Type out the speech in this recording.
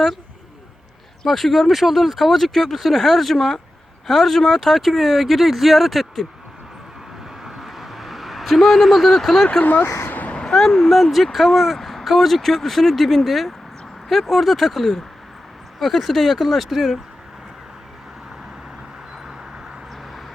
Bak şu görmüş olduğunuz Kavacık Köprüsü'nü her cuma takip gidip ziyaret ettim. Cuma namazını kılar kılmaz hemencik Kavacık Köprüsü'nün dibinde hep orada takılıyorum. Bakın size yakınlaştırıyorum.